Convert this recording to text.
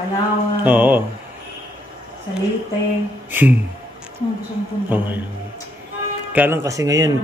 Palawan. Oo. Sa Leyte. Ang gusto kong punta. Oh, ayan. Kaya lang kasi ngayon,